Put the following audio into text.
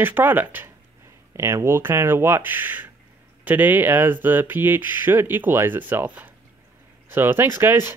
Finished product. And we'll kind of watch today as the pH should equalize itself. So thanks, guys.